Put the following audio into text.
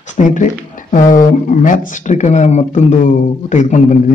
ಸ್ನೇಹಿತರೆ, ಮ್ಯಾಥ್ಸ್ ಟ್ರಿಕ್ಕನ್ನು ಮತ್ತೊಂದು ತೆಗೆದುಕೊಂಡು ಬಂದಿದ್ದೀನಿ.